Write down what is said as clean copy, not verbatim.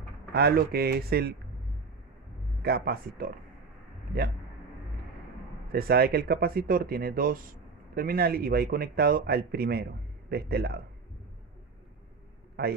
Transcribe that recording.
A lo que es el capacitor, ¿ya? Se sabe que el capacitor tiene dos terminales y va a ir conectado al primero de este lado. Ahí.